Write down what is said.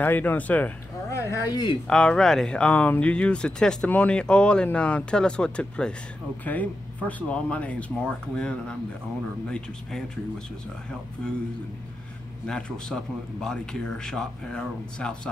How you doing, sir? All right, how are you? All righty. You used the testimony oil, and tell us what took place. Okay. First of all, my name's Mark Lynn, and I'm the owner of Nature's Pantry, which is a health foods and natural supplement and body care shop here on the south side.